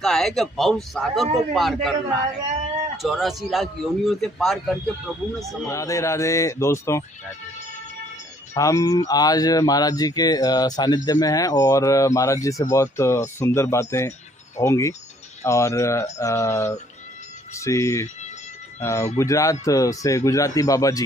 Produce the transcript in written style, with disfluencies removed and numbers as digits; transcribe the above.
का है कि भव सागर को पार करना है, 84 लाख योनियों से पार करके प्रभु में समा। राधे राधे दोस्तों, हम आज महाराज जी के सानिध्य में हैं और महाराज जी से बहुत सुंदर बातें होंगी। और श्री गुजरात से गुजराती बाबा जी।